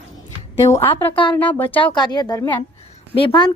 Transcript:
તેઓ આ પ્રકારના બચાવ કાર્ય દરમિયાન બેભાન.